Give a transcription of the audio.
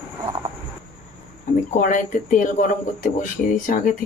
আমি কড়াইতে তেল গরম করতে বসিয়ে দিয়েছি আগে থেকে।